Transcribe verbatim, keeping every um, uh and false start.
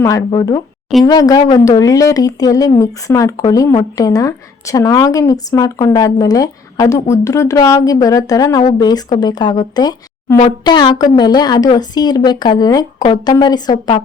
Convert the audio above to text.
ಮಾಡ್ಬೋದು. ಇವಾಗ ಒಂದೊಳ್ಳೆ ರೀತಿಯಲ್ಲಿ ಮಿಕ್ಸ್ ಮಾಡ್ಕೊಳ್ಳಿ. ಮೊಟ್ಟೆನ ಚೆನ್ನಾಗಿ ಮಿಕ್ಸ್ ಮಾಡ್ಕೊಂಡಾದ್ಮೇಲೆ ಅದು ಉದ್ರುದ್ರಾಗಿ ಬರೋ ಥರ ನಾವು ಬೇಯಿಸ್ಕೋಬೇಕಾಗುತ್ತೆ. ಮೊಟ್ಟೆ ಹಾಕಿದ್ಮೇಲೆ ಅದು ಹಸಿ ಇರಬೇಕಾದ್ರೆ ಕೊತ್ತಂಬರಿ ಸೊಪ್ಪು.